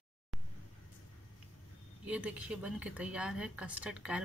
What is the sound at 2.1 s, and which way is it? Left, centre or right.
Speech, centre.